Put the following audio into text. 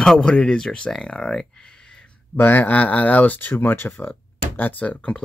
about what it is you're saying, all right? But I that was too much of a, that's a complete.